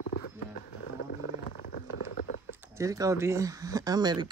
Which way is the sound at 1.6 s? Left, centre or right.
Left.